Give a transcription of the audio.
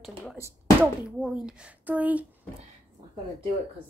Don't be worried. 3. I'm not gonna do it because.